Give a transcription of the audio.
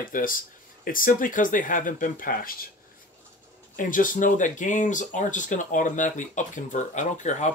Like this, it's simply because they haven't been patched. And just know that games aren't just going to automatically upconvert. I don't care how